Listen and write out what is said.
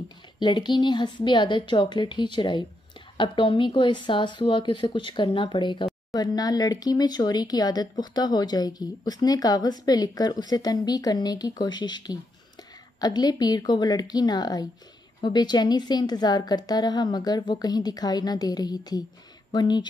लड़की ने हस्ब आदत चॉकलेट ही चुराई। अब टॉमी को एहसास हुआ कि उसे कुछ करना पड़ेगा, वरना लड़की में चोरी की आदत पुख्ता हो जाएगी। उसने कागज़ पे लिखकर उसे तनबीह करने की कोशिश की। अगले पीर को वो लड़की ना आई। वो बेचैनी से इंतज़ार करता रहा, मगर वो कहीं दिखाई ना दे रही थी। वो नीचे।